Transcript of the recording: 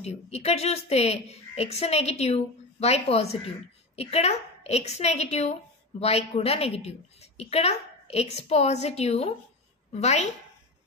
ఇక్కడ చూస్తే X negative, why positive. ఇక్కడ X negative, why కూడా నెగిటివ్. ఇక్కడ X positive, why.